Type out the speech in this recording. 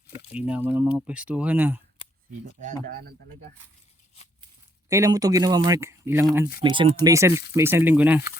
Ay naman ang mga pwestuhan ah. Sino kaya daanan talaga. Kailan mo to ginawa, Mark? Ilang may isang linggo na.